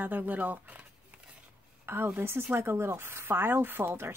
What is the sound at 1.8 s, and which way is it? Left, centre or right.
A woman's voice, right.